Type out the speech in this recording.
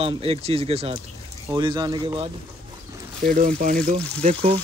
हम एक चीज़ के साथ होली जाने के बाद पेड़ों में पानी दो। देखो।